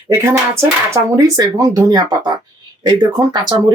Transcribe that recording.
এখানে আছে কাঁচামরিচ এবং ধনিয়া পাতা। এই দেখুন কাঁচামরিচ।